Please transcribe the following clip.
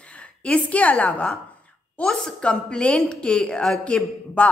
इसके अलावा उस कंप्लेंट के